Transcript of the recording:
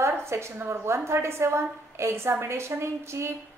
Section number 137, examination in chief.